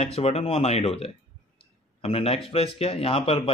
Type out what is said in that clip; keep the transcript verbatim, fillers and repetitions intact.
Next button वो unhide हो जाए। हमने नेक्स्ट प्रेस किया, यहाँ पर।